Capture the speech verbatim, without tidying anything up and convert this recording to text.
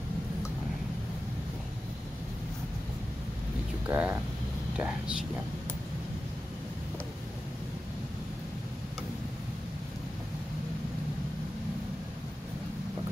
Nah, ini juga udah siap.